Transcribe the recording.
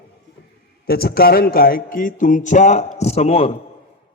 त्याचं कारण काय की तुमच्या समोर.